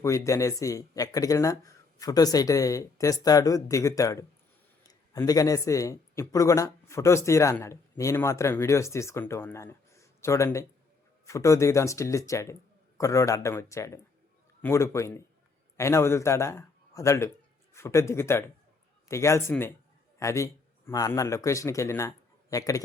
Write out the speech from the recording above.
పోయిద్ది అనేసి ఎక్కడికి వెళ్ళినా ఫొటోస్ అయితే తీస్తాడు, దిగుతాడు. అందుకనేసి ఇప్పుడు కూడా ఫొటోస్ తీరా అన్నాడు. నేను మాత్రం వీడియోస్ తీసుకుంటూ ఉన్నాను. చూడండి, ఫోటో దిగుదాం స్టిల్ ఇచ్చాడు. కుర్రోడు అడ్డం వచ్చాడు, మూడు పోయింది. అయినా వదులుతాడా? వదలడు. ఫోటో దిగుతాడు, దిగాల్సిందే. అది మా అన్న లొకేషన్కి వెళ్ళినా ఎక్కడికి.